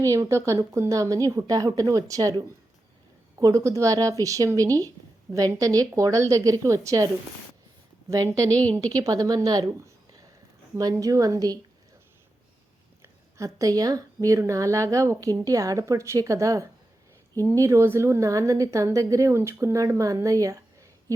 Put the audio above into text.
ఏమిటో కనుక్కుందామని హుటాహుటిన వచ్చారు. కొడుకు ద్వారా విషయం విని వెంటనే కోడలు దగ్గరికి వచ్చారు. వెంటనే ఇంటికి పదమన్నారు. మంజు అంది, అత్తయ్య, మీరు నాలాగా ఒక ఇంటి ఆడపడుచే కదా. ఇన్ని రోజులు నాన్నని తన దగ్గరే ఉంచుకున్నాడు మా అన్నయ్య.